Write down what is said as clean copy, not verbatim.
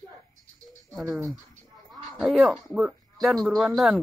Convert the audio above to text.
Aduh. Ayo, dan buruan dan.